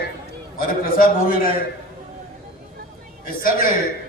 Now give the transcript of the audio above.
हमारे प्रसाद भोईर है, हे सगळे.